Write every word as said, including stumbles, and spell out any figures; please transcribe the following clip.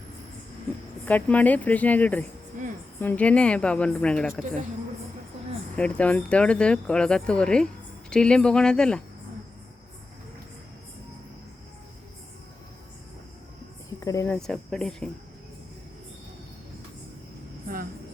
Cut ಮಾಡಿ ಫ್ರಿಜ್ನಾಗ ಇಡ್ರಿ. ಮುಂಜಾನೆ ಬಾಬನ್ ರೂಮ್ನಾಗ ಇಡಕತ್ತದ. ಇಡ್ತಾ ಒಂದು ದೊಡ್ಡದು ಕೊಳಗ ತಗೋರಿ, ಸ್ಟೀಲಿನ ಬೊಗಣದಲ್ಲ. ಈ ಕಡೆ ನಾನು ಸ್ವಲ್ಪ ಕಡೀರಿ. ಹಾಂ.